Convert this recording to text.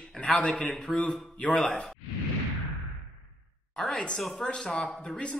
and how they can improve your life. All right, so first off, the reason